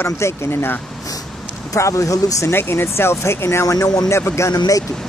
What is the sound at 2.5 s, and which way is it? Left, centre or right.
Speech, left.